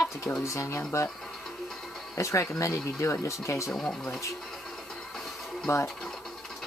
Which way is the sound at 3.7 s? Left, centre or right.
Centre.